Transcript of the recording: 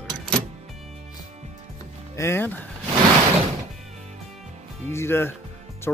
And easy to